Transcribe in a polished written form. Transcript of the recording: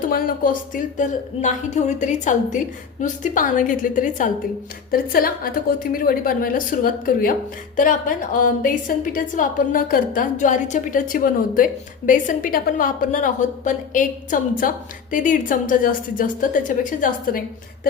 तुम्हाला नको असतील तर नाही ठेवली तरी चालतील, नुसती पानं घेतली तरी चालतील. तर चला आता कोथिंबीर वडी बनवायला सुरुवात करूया. तर आपण बेसन पिठाचा वापर न करता ज्वारीच्या पिठाची बनवतोय. बेसन पीठ आपण वापरणार आहोत, पण 1 चमचा ते 1.5 चमचा जास्तीत जास्त, त्याच्यापेक्षा जास्त नाही. तर